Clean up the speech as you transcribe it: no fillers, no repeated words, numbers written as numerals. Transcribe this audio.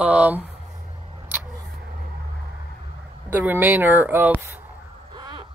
the remainder of.